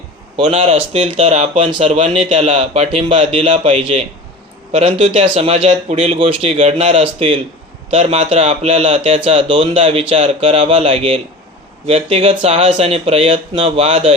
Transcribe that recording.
होणार असतील तर आपण सर्वांनी त्याला पाठिंबा दिला पाहिजे. परंतु त्या समाजात पुढील गोष्टी घडणार असतील तर मात्र आपल्याला त्याचा दोनदा विचार करावा लागेल. व्यक्तिगत साहस आणि प्रयत्नवाद.